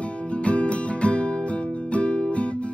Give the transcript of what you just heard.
(no speech)